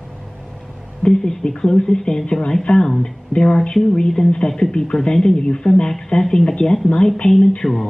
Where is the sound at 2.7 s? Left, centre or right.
Left.